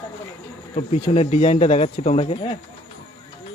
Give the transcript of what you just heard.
তো পিছনের ডিজাইনটা দেখাচ্ছি তোমরাকে।